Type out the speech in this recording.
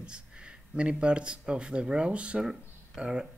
Many parts of the browser are